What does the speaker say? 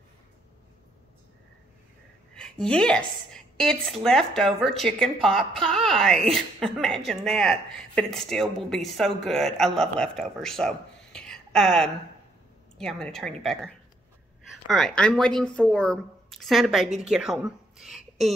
Yes, it's leftover chicken pot pie. Imagine that. But it still will be so good. I love leftovers. So, yeah, I'm going to turn you back. All right, I'm waiting for Santa Baby to get home.